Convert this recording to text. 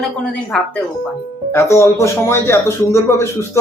কোনোদিন ভাবতেও পারি। এত অল্প সময় যে এত সুন্দরভাবে সুস্থ।